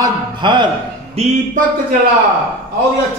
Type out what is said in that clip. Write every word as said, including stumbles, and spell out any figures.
भर दीपक जला और यह।